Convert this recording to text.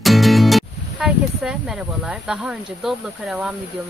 Herkese merhabalar. Daha önce Doblo karavan videomu